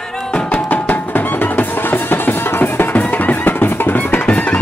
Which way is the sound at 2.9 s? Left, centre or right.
Left.